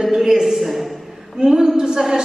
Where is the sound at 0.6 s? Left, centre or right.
Centre.